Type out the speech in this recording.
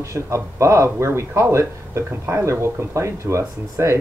Above where we call it, the compiler will complain to us and say,